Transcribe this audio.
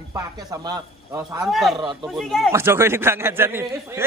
Dipakai sama santer ataupun Mas Joko ini kurang ajar nih.